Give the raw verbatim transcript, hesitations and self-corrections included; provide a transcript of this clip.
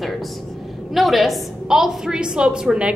Thirds. Notice all three slopes were negative.